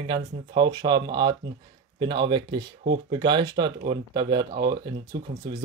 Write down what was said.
Den ganzen Fauchschabenarten. Bin auch wirklich hoch begeistert und da wird auch in Zukunft sowieso.